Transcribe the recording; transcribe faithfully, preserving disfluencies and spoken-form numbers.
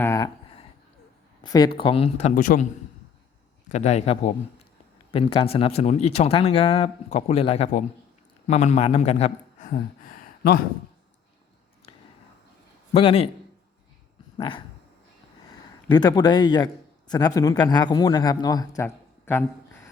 เฟซของท่านผู้ชม ก็ได้ครับผม เป็นการสนับสนุนอีกช่องทางหนึงครับ ขอบคุณหลายๆครับผม มามันหมานนำกันครับ เนาะ เบิ่งอันนี้ นะ หรือถ้าผู้ใดอยากสนับสนุนการหาข้อมูลนะครับเนาะจากการ